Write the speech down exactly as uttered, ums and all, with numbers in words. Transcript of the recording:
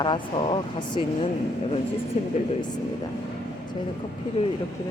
알아서 갈 수 있는 이런 시스템들도 있습니다. 저희는 커피를 이렇게는.